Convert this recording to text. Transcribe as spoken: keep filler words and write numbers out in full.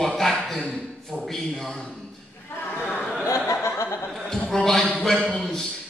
Attack them for being armed, to provide weapons.